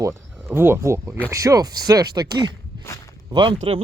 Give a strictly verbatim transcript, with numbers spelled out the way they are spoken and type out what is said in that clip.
От. Во, во. Якщо все ж таки вам треба.